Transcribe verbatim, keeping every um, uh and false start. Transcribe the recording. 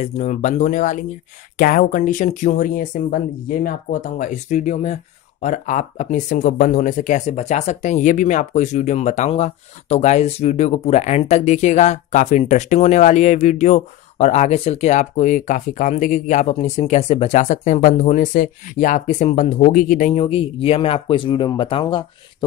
दिनों में बंद होने वाली हैं। क्या है वो कंडीशन, क्यों हो रही है सिम बंद, ये मैं आपको बताऊंगा इस वीडियो में। और आप अपनी सिम को बंद होने से कैसे बचा सकते हैं ये भी मैं आपको इस वीडियो में बताऊंगा। तो गाइस इस वीडियो को पूरा एंड तक देखिएगा, काफ़ी इंटरेस्टिंग होने वाली है वीडियो और आगे चल के आपको ये काफ़ी काम देगी कि आप अपनी सिम कैसे बचा सकते हैं बंद होने से, या आपकी सिम बंद होगी कि नहीं होगी, ये मैं आपको इस वीडियो में बताऊंगा। तो।